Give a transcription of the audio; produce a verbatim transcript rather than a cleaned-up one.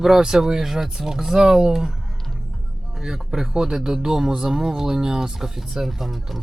Брався виїжджати з вокзалу. Як приходить додому замовлення з коефіцієнтом там.